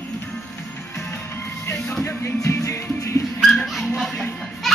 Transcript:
地球一應自轉，自轉一定和。